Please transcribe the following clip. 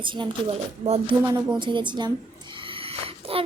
গেছিলাম, কি বলে, বর্ধমানও পৌঁছে গেছিলাম। তার।